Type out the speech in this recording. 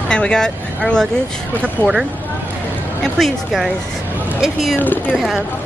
And we got our luggage with a porter. And please, guys, if you do have